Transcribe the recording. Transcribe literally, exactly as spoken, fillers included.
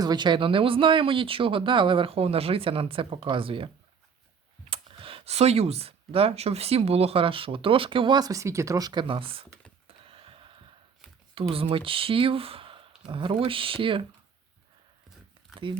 Звичайно, не узнаємо нічого, да, але Верховна Жриця нам це показує. Союз, да, щоб всім було хорошо. Трошки у вас у світі, трошки нас. Туз мечів, гроші. Ти.